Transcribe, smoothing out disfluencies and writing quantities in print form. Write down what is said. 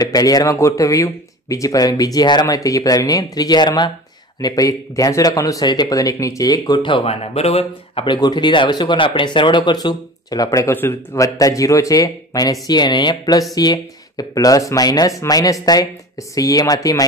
પહેલી હારમાં ગોઠવ્યું, બીજી પદ બીજી હારમાં, ત્રીજી પદ આવીને ત્રીજી હારમાં. અને પછી ધ્યાન શું રાખવાનું? સજાતીય પદોને એક નીચે એક ગોઠવવાના, બરોબર? આપણે ગોઠવી દીધા. હવે શું કરવાનું? આપણે સરવાળો કરશું. ચલો, આપણે કરશું. વત્તા 0 છે, માઇનસ સી અને અહીંયા plus C, plus minus minus થાય. સી એમાંથી.